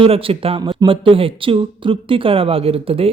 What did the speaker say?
ಸುರಕ್ಷಿತ ಮತ್ತು ಹೆಚ್ಚು ತೃಪ್ತಿಕರವಾಗಿರುತ್ತದೆ.